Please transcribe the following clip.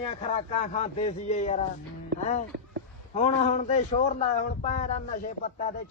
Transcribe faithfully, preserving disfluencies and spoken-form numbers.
خوراکاں کھاندے سیگے یار، ہے۔ ہن ہن تے شور لا، ہن بھین دا نشے پتا تے۔